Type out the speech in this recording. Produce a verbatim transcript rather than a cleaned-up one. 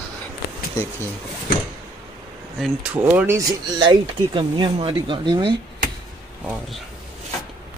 देखिए। एंड थोड़ी सी लाइट की कमी है हमारी गाड़ी में। और।